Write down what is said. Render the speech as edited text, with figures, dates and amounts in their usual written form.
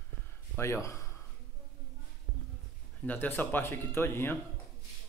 Aí, ó. Ainda tem essa parte aqui todinha.